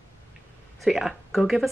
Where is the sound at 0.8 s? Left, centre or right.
Centre.